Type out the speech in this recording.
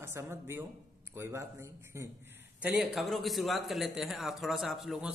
असहमत भी हो, कोई बात नहीं। चलिए खबरों की शुरुआत कर लेते हैं। आप थोड़ा सा आप लोगों।